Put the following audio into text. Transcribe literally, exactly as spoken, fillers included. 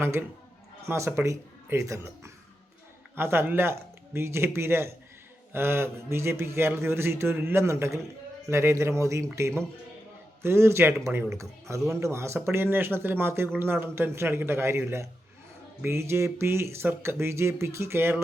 ആണെങ്കിൽ മാസപ്പടി എഴുത്തള്ളും. അതല്ല, ബി ജെ പിയിലെ ബി ജെ പിക്ക് കേരളത്തിൽ ഒരു സീറ്റ് പോലും ഇല്ലെന്നുണ്ടെങ്കിൽ നരേന്ദ്രമോദിയും ടീമും തീർച്ചയായിട്ടും പണി കൊടുക്കും. അതുകൊണ്ട് മാസപ്പടി അന്വേഷണത്തിൽ മാത്യു കുഴൽനാടൻ ടെൻഷൻ അടിക്കേണ്ട കാര്യമില്ല. B J P സർക്കാർ, ബി ജെ പിക്ക് കേരള.